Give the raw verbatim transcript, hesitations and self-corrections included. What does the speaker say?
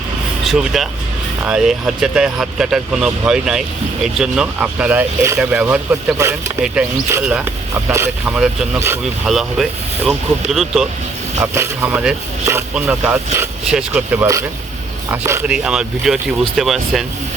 সুবিধা। আর এই হাত জাতায় হাত কাটার কোনো ভয় নাই, এর জন্য আপনারা এটা ব্যবহার করতে পারেন। এটা ইনশাল্লাহ আপনাদের খামারের জন্য খুবই ভালো হবে এবং খুব দ্রুত আপনার খামারের সম্পূর্ণ কাজ শেষ করতে পারবেন। আশা করি আমার ভিডিওটি বুঝতে পারছেন।